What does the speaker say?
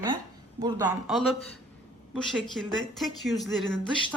Buradan alıp bu şekilde tek yüzlerini dış